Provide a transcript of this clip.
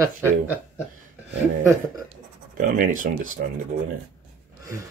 Queue. But I mean, it's understandable, isn't it?